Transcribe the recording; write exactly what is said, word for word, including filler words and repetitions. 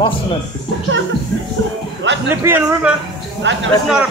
Mossman. Nepean River. It's not a